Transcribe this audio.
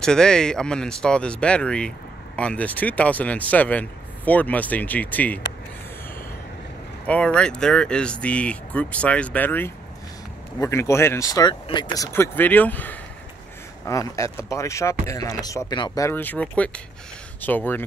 Today, I'm going to install this battery on this 2007 Ford Mustang GT. All right, there is the group size battery. We're going to go ahead and start, make this a quick video. At the body shop, and I'm swapping out batteries real quick. So we're going to